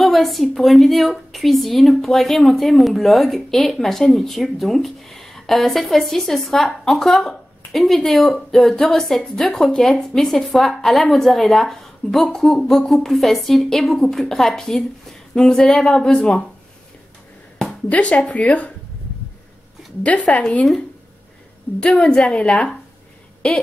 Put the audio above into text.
Voici pour une vidéo cuisine pour agrémenter mon blog et ma chaîne YouTube. Donc cette fois-ci ce sera encore une vidéo de recettes de croquettes, mais cette fois à la mozzarella, beaucoup beaucoup plus facile et beaucoup plus rapide. Donc vous allez avoir besoin de chapelure, de farine, de mozzarella et